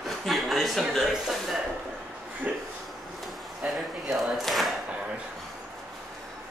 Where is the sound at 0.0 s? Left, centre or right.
Centre.